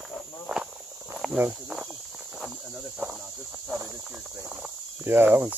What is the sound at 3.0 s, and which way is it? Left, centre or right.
Cricket, centre.